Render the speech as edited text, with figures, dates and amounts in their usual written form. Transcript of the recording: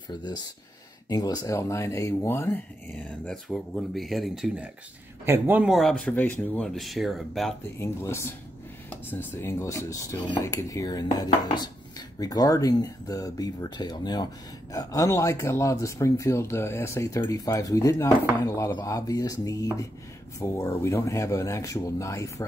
For this Inglis L9A1, and that's what we're going to be heading to next. We had one more observation we wanted to share about the Inglis, since the Inglis is still naked here, and that is regarding the beaver tail. Now, unlike a lot of the Springfield SA-35s, we did not find a lot of obvious need for, we don't have an actual knife.